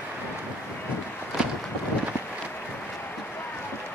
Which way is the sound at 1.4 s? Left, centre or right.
Centre.